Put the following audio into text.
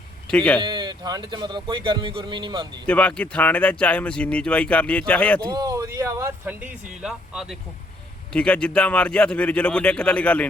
ٹھیک ہے۔ تے ٹھنڈ چ مطلب کوئی گرمی گرمی نہیں مندی۔ تے باقی تھانے دا چاہے مشینی چوائی کر لئیے، چاہے ہتھی۔ بہت ودھیا وا، ٹھنڈی سیل آ، آ دیکھو۔ ٹھیک ہے، جداں مرضی ہتھ پھیری چلو، کوئی دقت والی گل نہیں۔